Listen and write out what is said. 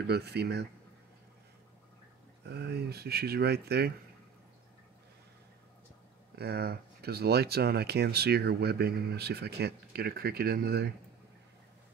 They're both female. You see she's right there. Now, because the light's on, I can see her webbing. I'm going to see if I can't get a cricket into there.